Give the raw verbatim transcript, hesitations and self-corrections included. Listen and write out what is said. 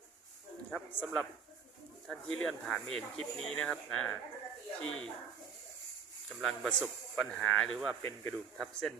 ครับสำหรับ ท่านที่เลื่อนผ่านมาเห็นคลิปนี้นะครับอ่าที่ กำลังประสบปัญหาหรือว่าเป็นกระดูกทับเส้น